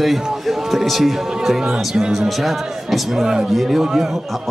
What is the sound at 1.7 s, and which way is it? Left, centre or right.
Speech, centre.